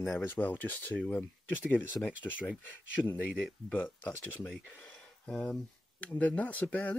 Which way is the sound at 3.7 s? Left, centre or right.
Left.